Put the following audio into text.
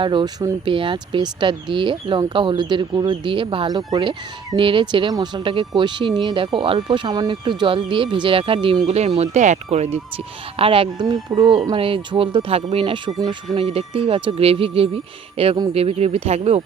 রসুন, পেঁয়াজ পেস্টটা দিয়ে লঙ্কা হলুদের গুঁড়ো দিয়ে ভালো করে নেড়ে চেড়ে মশলাটাকে কষিয়ে নিয়ে দেখো অল্প সামান্য একটু জল দিয়ে ভেজে রাখা ডিমগুলো এর মধ্যে অ্যাড করে দিচ্ছি। আর একদমই পুরো মানে ঝোল তো থাকবেই না, শুকনো শুকনো যে দেখতেই পাচ্ছ গ্রেভি গ্রেভি, এরকম গ্রেভি গ্রেভি থাকবে।